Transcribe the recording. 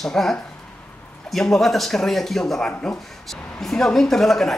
Serrat, i amb l'abat Escarré aquí al davant, no? I finalment també la canalla.